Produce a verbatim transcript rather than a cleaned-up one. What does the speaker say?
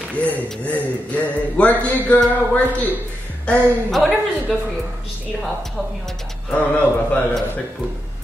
Yeah, yeah, yeah. Work it, girl, work it. Hey. I wonder if this is good for you. Just to eat a jalapeno like that. I don't know, but I feel like I gotta take a poop.